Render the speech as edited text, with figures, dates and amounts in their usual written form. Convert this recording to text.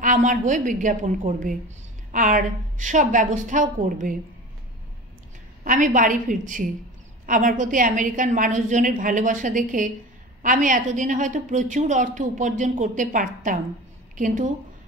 আমার হয়ে বিজ্ঞাপন করবে আর সব ব্যবস্থাও করবে। আমি বাড়ি ফিরছি। আমার প্রতি আমেরিকান মানুষজনের ভালোবাসা দেখে আমি এতদিনে হয়তো প্রচুর অর্থ উপার্জন করতে পারতাম, কিন্তু